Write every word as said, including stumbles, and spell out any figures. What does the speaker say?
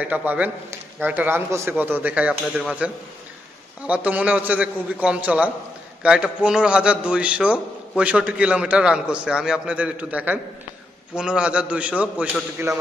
গাড়িটা পাবেন। গাড়িটা রান করছে কত দেখাই আপনাদের মাঝে। আমার তো মনে হচ্ছে যে খুবই কম চলা। গাড়িটা পনেরো হাজার দুইশো পঁয়ষট্টি কিলোমিটার রান করছে। আমি আপনাদের একটু দেখাই, পনেরো হাজার দুইশো পঁয়ষট্টি কিলোমিটার।